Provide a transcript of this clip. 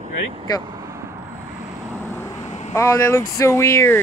You ready? Go. Oh, that looks so weird.